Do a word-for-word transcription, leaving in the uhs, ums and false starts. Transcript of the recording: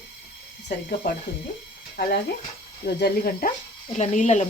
సరిగ్గా పడుతుంది. అలాగే ఇగో జల్లిగంట ఇట్లా నీళ్ళలో.